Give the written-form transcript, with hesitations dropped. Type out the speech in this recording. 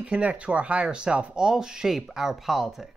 Connect to our higher self all shape our politics.